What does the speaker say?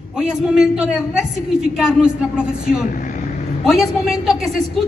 Hoy es momento de resignificar nuestra profesión. Hoy es momento que se escuche.